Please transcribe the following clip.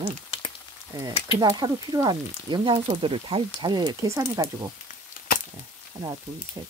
그날 하루 필요한 영양소들을 다 잘 계산해 가지고 하나, 둘, 셋,